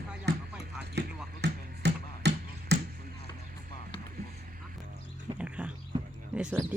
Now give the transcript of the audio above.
เนี่ยค่ะ ในส่วนที่